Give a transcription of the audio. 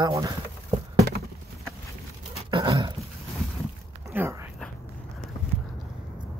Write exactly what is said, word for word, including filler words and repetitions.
That one. All right.